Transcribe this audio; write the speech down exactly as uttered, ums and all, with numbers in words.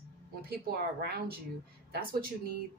When people are around you, that's what you need.